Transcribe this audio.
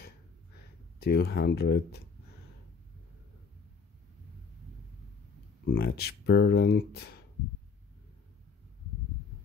200, match parent.